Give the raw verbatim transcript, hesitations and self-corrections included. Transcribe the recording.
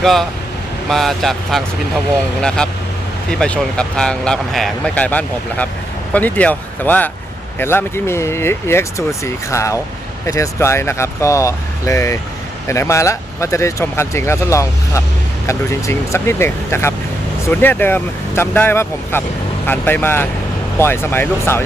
ก็ มาจากทางสุวินทวงศ์นะครับ ที่ไปชนกับทางรามคำแหงไม่ไกลบ้านผมนะครับ ก็นิดเดียวแต่ว่าเห็นแล้วเมื่อกี้มี อี เอ็กซ์ ทู สีขาวให้ test drive นะครับ ก็เลยไหนๆมาแล้วก็จะได้ชมคันจริงแล้วทดลองขับกันดูจริง ๆ สักนิดหนึ่งนะครับศูนย์เนี่ยเดิมจำได้ว่าผมขับผ่านไปมาบ่อยสมัยลูกสาว